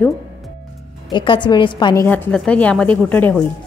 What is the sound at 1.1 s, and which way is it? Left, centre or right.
Speech, centre.